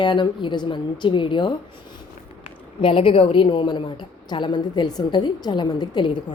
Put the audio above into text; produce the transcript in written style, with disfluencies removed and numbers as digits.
ప్రయాణం ఈరోజు మంచి వీడియో, వెలగ గౌరీ నోము అనమాట. చాలామందికి తెలిసి ఉంటుంది, చాలామందికి తెలియదు కూడా.